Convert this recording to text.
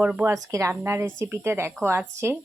করব আজকে রান্নার রেসিপিটা দেখো আছে।